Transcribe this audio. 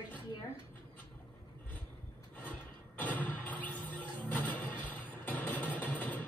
Here.